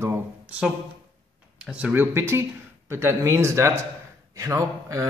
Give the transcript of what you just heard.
all. So that's a real pity, but that means that, you know,